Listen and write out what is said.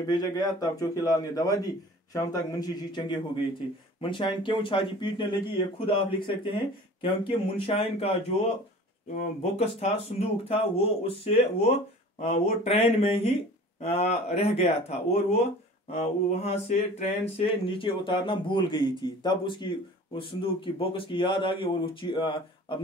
भेजा गया। तब चौकीलाल ने दवा दी। शाम तक मुंशी जी चंगे हो गए थे। मुंशाइन क्यों छाती पीटने लगी, ये खुद आप लिख सकते हैं, क्योंकि मुंशाइन का जो बॉक्स था, संदूक था, वो उससे वो ट्रेन में ही रह गया था और वो वहां से ट्रेन से नीचे उतारना भूल गई थी। तब उसकी उस संदूक की बॉक्स की याद आ गई और वो अपने।